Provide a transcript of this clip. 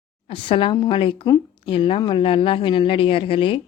அஸ்ஸலாமு அலைக்கும். எல்லாம் வல்ல அல்லாஹ்வின் நல்லடியார்களே.